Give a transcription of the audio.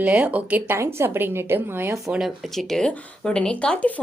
Okay thanks அப்படின்னுட்டு மாயா ஃபோனை வச்சுட்டு உடனே கார்த்தி.